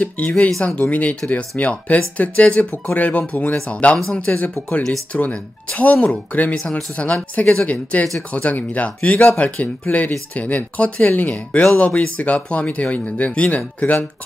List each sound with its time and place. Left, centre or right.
0.0 s speech: left
0.5 s speech: centre
0.7 s speech: left